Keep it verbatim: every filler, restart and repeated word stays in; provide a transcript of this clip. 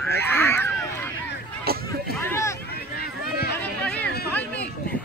Right here, behind me.